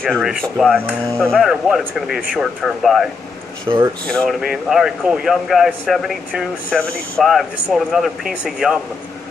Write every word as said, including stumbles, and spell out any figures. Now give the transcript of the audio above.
Generational buy. No matter what, it's going to be a short-term buy. Shorts. You know what I mean? All right, cool. Yum guy, seventy-two seventy-five. Just sold another piece of Yum.